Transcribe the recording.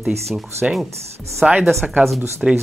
Cents, sai dessa casa dos 3